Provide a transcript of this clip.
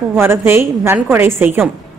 மருந்தை நன்கொடை செய்யும்.